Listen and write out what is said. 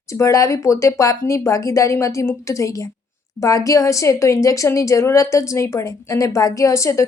જ ભળાવી પોતે પાપની ભાગીદારીમાંથી મુક્ત થઈ ગયા. ભાગ્ય હશે તો ઇન્જેક્શનની જરૂરત જ નહીં પડે અને ભાગ્ય હશે તો.